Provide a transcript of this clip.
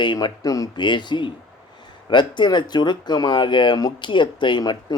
மட்டும் பேசி ரத்தின சுருக்கமாக முக்கியத்தை மட்டும்.